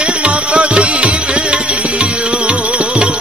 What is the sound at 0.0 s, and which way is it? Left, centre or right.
Music, right.